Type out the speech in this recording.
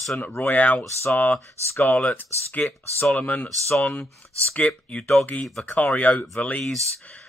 Royale, Sar, Scarlett, Skip, Solomon, Son, Skip, Udogie, Vicario, Valise,